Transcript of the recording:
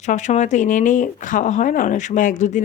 সব সময় তো এনে এনেই খাওয়া হয় না, অনেক সময় এক দুদিন।